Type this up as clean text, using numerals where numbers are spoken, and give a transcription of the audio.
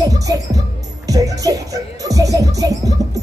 Shake, shake, shake, shake, shake.